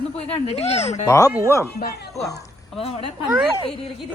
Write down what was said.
പോയി കണ്ടിട്ടില്ല നമ്മുടെ. വാ പോവാം. പോവാം. അപ്പൊ നമ്മുടെ പന്തൽ ഏരിയയിലേക്ക്.